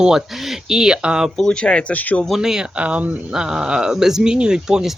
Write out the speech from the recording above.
От і виходить, що вони змінюють повністю.